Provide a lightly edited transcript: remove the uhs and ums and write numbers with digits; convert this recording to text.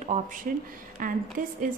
Option, and this is